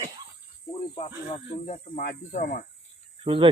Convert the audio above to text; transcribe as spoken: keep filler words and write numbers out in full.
ওরে বাপরে বাপ, তুমি যে একটা মার দিছো আমার। সুরজ ভাই।